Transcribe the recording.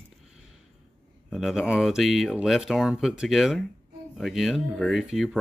Another, the left arm put together. Again, very few